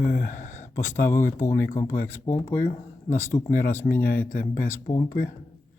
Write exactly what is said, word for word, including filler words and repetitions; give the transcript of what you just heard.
Поставили повний комплект з помпою. Наступний раз міняєте без помпи.